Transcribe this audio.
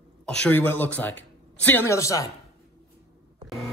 I'll show you what it looks like. See you on the other side.